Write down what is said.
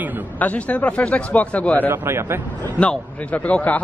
A gente tá indo pra festa do Xbox agora. Dá pra ir a pé? Não, a gente vai pegar o carro.